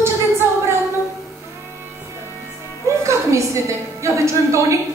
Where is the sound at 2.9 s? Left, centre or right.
Right.